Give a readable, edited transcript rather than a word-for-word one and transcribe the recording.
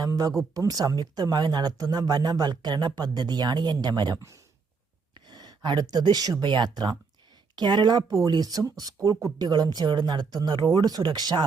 വകുപ്പും സംയുക്തമായി നടത്തുന്ന വനവൽക്കരണ പദ്ധതിയാണ് എന്റെ മരം. അടുത്തത് ശുഭയാത്ര. കേരള പോലീസും സ്കൂൾ കുട്ടികളും ചേർന്ന് നടത്തുന്ന റോഡ് സുരക്ഷാ.